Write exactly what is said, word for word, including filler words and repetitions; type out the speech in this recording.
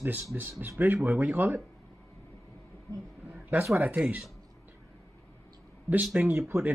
This this this fish boy, what you call it? That's what I taste. This thing you put in.